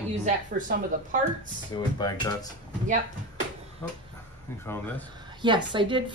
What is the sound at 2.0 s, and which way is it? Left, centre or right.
Speech, centre.